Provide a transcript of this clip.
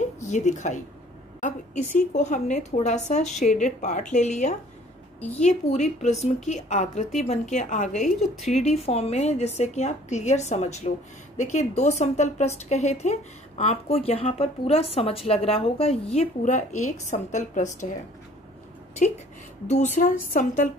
ये दिखाई। अब इसी को हमने थोड़ा सा शेडेड पार्ट ले लिया। ये पूरी प्रिज्म की आकृति बनके आ गई जो 3D form में है, जिससे कि आप क्लियर समझ लो। देखिए दो समतल पृष्ठ कहे थे आपको, यहाँ पर पूरा समझ लग रहा होगा, ये पूरा एक समतल पृष्ठ है, ठीक। दूसरा समतल